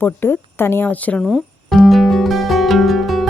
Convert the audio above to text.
போட்டு தனியாக வச்சிடணும்.